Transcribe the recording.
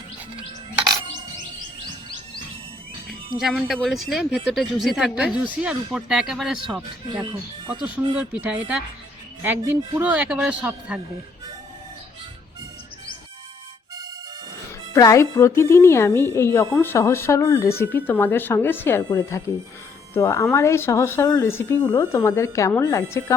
যেমনটা বলেছিলে, ভেতরটা জুসি থাকবে, জুসি আর উপরটা একেবারে সফট। দেখো কত সুন্দর পিঠা, এটা একদিন পুরো একেবারে সফট থাকবে। প্রায় প্রতিদিনই আমি এই রকম সহজ সরল রেসিপি তোমাদের সঙ্গে শেয়ার করে থাকি। তো আমার এই সহজ সরল রেসিপিগুলো তোমাদের কেমন লাগছে?